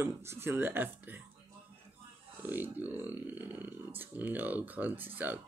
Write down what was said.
Sekunder efter. Videon som jag har inte sagt.